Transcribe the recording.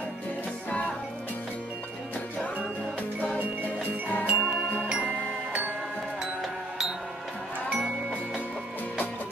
This house, and we're gonna flood this house.